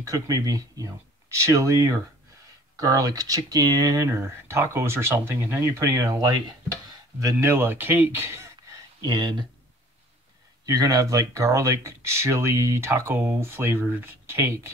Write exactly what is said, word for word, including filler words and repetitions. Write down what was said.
Cook maybe, you know, chili or garlic chicken or tacos or something, and then you're putting in a light vanilla cake in, you're gonna have like garlic, chili, taco flavored cake.